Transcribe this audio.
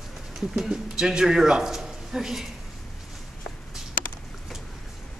Ginger, you're up. Okay.